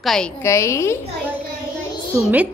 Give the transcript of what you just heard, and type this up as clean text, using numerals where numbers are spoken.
Kaikeyi, Sumit.